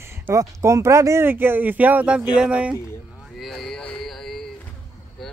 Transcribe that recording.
Comprar dice que y fiado están pidiendo ahí. Sí, ahí.